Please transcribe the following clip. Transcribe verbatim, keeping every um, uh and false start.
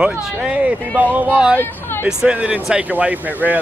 Hey, Theme Park Worldwide. It certainly didn't take away from it, really.